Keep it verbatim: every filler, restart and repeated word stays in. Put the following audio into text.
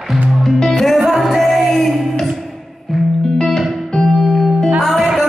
There are days I wake up.